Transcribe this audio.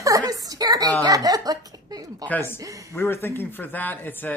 I'm staring at it like, because we were thinking for that, it's